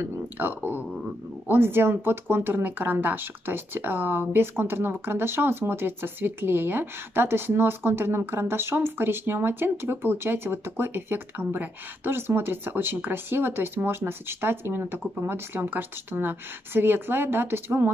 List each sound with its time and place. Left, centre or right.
0.0 s speech: right